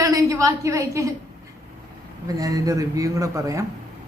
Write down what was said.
എനിക്ക് ബാക്കി വായിക്കാൻ. അപ്പം ഞാനിതിന്റെ റിവ്യൂ കൂടെ പറയാം.